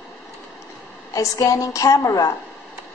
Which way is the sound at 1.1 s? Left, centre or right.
Left.